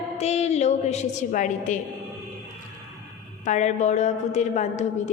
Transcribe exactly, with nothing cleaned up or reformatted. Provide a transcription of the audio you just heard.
লোক এসেছে বাড়িতে, পাড়ার বড় আপুদের বান্ধবীদের।